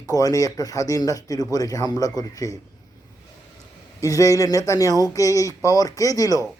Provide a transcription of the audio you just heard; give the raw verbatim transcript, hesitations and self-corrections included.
কয়েনে একটা স্বাধীন রাষ্ট্রের উপরে এসে হামলা করছে। ইসরায়েলের নেতানিয়াহুকে এই পাওয়ার কে দিল?